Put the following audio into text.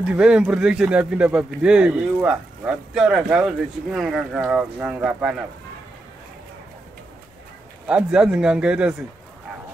Divine protection yapinda papi? Ndeyeiwe? Aiwa, vakutaura zvavo zvechin'anga panapa. Hanzi n'anga ita sei?